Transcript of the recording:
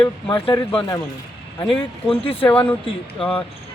मशिनरीच बंद आहे म्हणून आणि कोणतीच सेवा नव्हती.